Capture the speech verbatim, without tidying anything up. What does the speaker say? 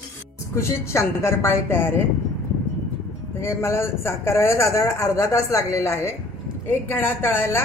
खुशीत शंकरपाळी तयार आहे. हे मला सा- करायला साधारण अर्धा तास लागलेला आहे. एक घडा तळायला.